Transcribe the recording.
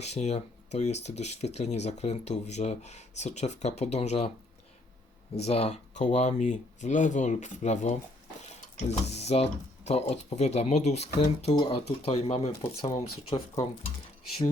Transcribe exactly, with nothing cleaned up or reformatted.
Właśnie to jest doświetlenie zakrętów, że soczewka podąża za kołami w lewo lub w prawo. Za to odpowiada moduł skrętu, a tutaj mamy pod samą soczewką silnik.